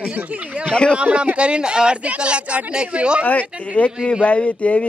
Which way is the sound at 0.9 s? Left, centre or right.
Right.